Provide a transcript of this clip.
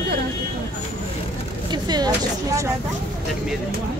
كيف سميتو؟